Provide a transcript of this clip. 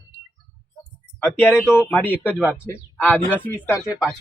અત્યારે તો મારી એક જ વાત છે, આ આદિવાસી વિસ્તાર છે, પાછળ.